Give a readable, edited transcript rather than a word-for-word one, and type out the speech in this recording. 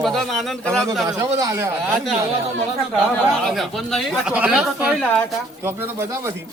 બધાને આનંદ કરાવતા તમે તો ખાસા બધા હાલ્યા. હા, તે હવે તો મળે તો તમે અમારા ભાઈબંધ નહીં. આ ચોકલેટ તો તોય લાયા હતા. ચોકલેટ તો બધામાંથી.